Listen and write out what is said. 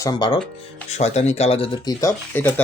আসাম, ভারত, শয়তানি কালা জাদুর কিতাব। এটাতে।